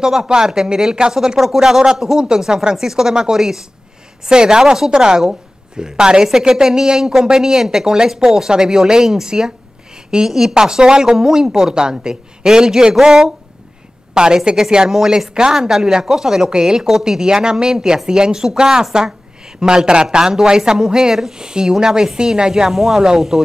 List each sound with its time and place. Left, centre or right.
0.0 s speech: centre